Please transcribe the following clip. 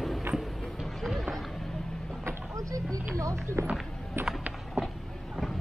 Ons het nie die laaste.